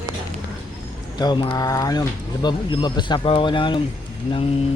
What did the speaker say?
Ito mga ano, lumabas na po ako ng ano, ng.